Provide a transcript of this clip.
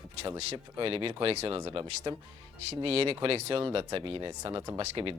Çalışıp öyle bir koleksiyon hazırlamıştım. Şimdi yeni koleksiyonum da tabii yine sanatın başka bir